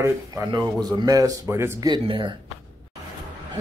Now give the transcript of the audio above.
I know it was a mess, but it's getting there.